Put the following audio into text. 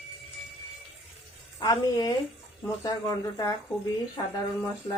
আমি এই মোচার গন্ডটা খুবই সাধারণ মশলা।